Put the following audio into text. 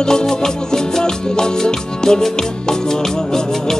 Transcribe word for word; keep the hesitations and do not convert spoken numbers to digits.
Nos mojamos en transpiración, no le mientas más.